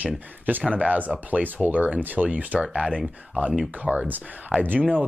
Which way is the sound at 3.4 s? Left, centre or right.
Right.